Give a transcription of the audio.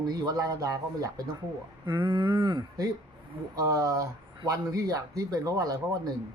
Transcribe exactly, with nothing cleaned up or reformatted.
ที่อยู่วัดลาดดาก็ไม่อยากเป็นทั้งคู่อะ อืม เฮ้ยเอ่อวันหนึ่งที่อยากที่เป็นเพราะว่าอะไรเพราะว่าหนึ่ง